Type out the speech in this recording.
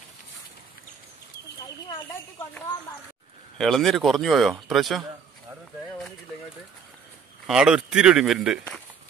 ഇളനീര് കുറഞ്ഞു പോയോ ഇപ്രാവശ്യം? ആടെ ഒത്തിരി വരുന്നുണ്ട്.